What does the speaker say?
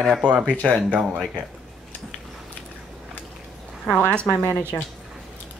Pineapple on pizza and don't like it. I'll ask my manager.